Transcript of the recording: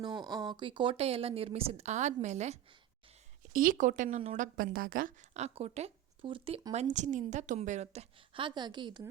ಈ ಕೋಟೆ ಎಲ್ಲ ನಿರ್ಮಿಸಿದ ಆದಮೇಲೆ ಈ ಕೋಟೆನ ನೋಡೋಕೆ ಬಂದಾಗ ಆ ಕೋಟೆ ಪೂರ್ತಿ ಮಂಜಿನಿಂದ ತುಂಬಿರುತ್ತೆ. ಹಾಗಾಗಿ ಇದನ್ನು.